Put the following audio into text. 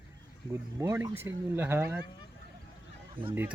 Good morning sa inyong lahat. Nandito